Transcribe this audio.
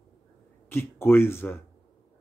Que coisa!